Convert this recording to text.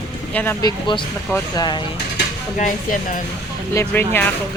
Yan ang big boss na Kotay. Guys, yan o. Libre niya ako.